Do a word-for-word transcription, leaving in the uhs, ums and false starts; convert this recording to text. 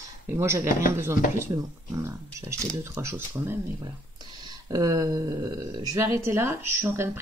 Mais moi, j'avais rien besoin de plus, mais bon, on a, j'ai acheté deux, trois choses quand même, et voilà. Euh, je vais arrêter là. Je suis en train de